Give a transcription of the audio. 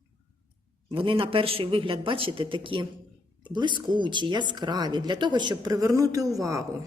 Вони на перший вигляд, бачите, такі блискучі, яскраві, для того, щоб привернути увагу.